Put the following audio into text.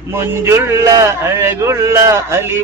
മൊഞ്ചുള്ള അഴകുള്ള അലി.